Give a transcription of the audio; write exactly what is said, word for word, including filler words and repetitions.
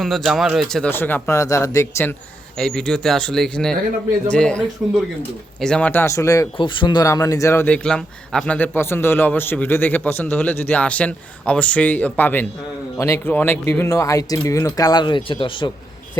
সুন্দর জামা রয়েছে দর্শক, আপনারা যারা দেখছেন এই ভিডিওতে আসলে এখানে দেখেন আপনি এই যে জামাটা অনেক সুন্দর কিন্তু। এই জামাটা আসলে খুব সুন্দর, আমরা নিজেরাও দেখলাম। আপনাদের পছন্দ হলে অবশ্যই ভিডিও দেখে পছন্দ হলে যদি আসেন অবশ্যই পাবেন। অনেক অনেক বিভিন্ন আইটেম, বিভিন্ন কালার রয়েছে দর্শক।